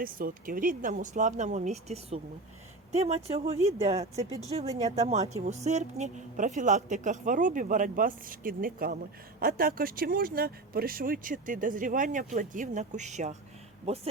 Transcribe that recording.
Сотки в рідному славному місті Суми. Тема цього відео – це підживлення томатів у серпні, профілактика хвороб і боротьба з шкідниками, а також чи можна пришвидшити дозрівання плодів на кущах. Бо